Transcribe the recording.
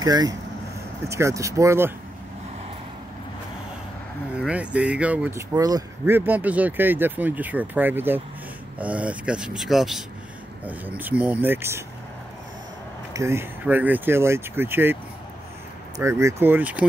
Okay, it's got the spoiler. All right, there you go with the spoiler. Rear bumper's okay, definitely just for a private though. It's got some scuffs, some small nicks. Okay, right rear taillight's good shape. Right rear quarter's clean.